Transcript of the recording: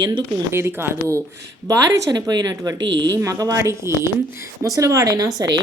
ఎందుకు ఉండేది కాదు? భార్య చనిపోయినటువంటి మగవాడికి ముసలివాడైనా సరే.